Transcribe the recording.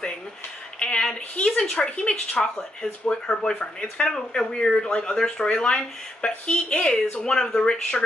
Thing. And he's in charge. He makes chocolate, her boyfriend. It's kind of a weird, like, other storyline, but he is one of the rich sugar